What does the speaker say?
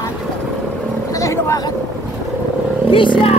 Talaga hinawakan. Tisha!